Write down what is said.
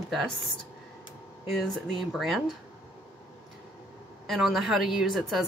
Best is the brand. And on the how to use it says,